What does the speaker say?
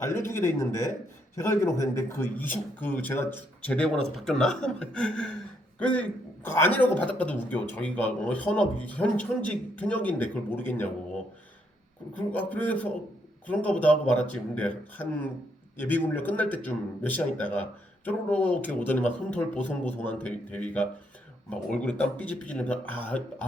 알려주게 돼 있는데 제가 알기로 그랬는데 그 20 그 제가 제대하고 나서 바뀌었나? 그래서 그 아니라고 바닥바닥 우겨. 자기가 현직 현역인데 그걸 모르겠냐고. 그래서 그런가 보다 하고 말았지. 근데 한 예비군 훈련 끝날 때쯤 몇 시간 있다가 쪼로록 이렇게 오더니만 손털 보송보송한 대위가 막 얼굴에 땀 삐질삐질 내면서.